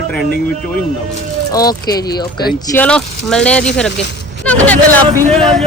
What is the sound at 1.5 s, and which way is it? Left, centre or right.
Speech, centre.